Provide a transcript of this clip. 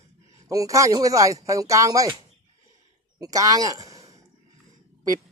ตรงข้างอย่าเพิ่งไปใส่ใส่ตรงกลางไป ตรงกลางอ่ะ ปิด